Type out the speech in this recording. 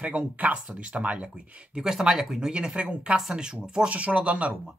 Frega un cazzo di sta maglia qui. Di questa maglia qui non gliene frega un cazzo a nessuno, forse solo a Donnarumma.